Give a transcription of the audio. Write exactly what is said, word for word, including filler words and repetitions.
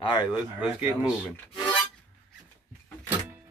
All right, let's let's All right, fellas. get moving.